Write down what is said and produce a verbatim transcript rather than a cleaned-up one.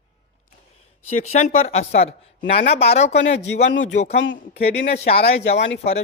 શિક્ષણ પર અસર. નાના બાળકોને જીવનનું જોખમ ખેડીને શાળાએ જવાની ફરજ.